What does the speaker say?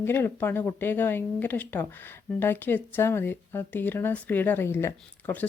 എളുപ്പമാണ്. കുട്ടികൾക്ക് ഭയങ്കര ഇഷ്ടമാണ്. ഉണ്ടാക്കി വെച്ചാൽ മതി, അത് തീരണ സ്പീഡ് അറിയില്ല. കുറച്ച്.